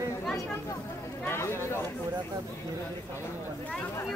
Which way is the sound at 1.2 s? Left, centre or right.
Left.